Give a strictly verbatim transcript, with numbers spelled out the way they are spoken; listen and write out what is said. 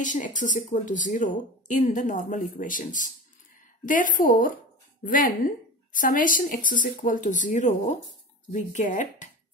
X is equal to zero in the normal equations. Therefore, when summation x is equal to zero, we get